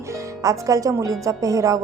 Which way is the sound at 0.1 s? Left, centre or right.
Right.